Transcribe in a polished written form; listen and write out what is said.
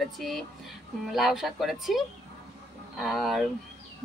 করেছি, লাউ শাক করেছি, আর।